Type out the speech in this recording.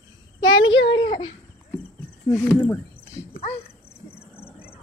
എനിക്ക് ഓടി വരാം.